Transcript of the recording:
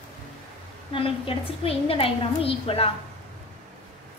நம்மளுக்கு கிடச்சிருக்கிற இந்த டயக்ராமும் ஈக்குவலா?